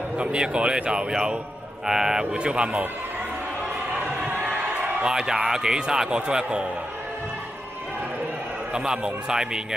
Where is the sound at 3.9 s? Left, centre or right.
Right.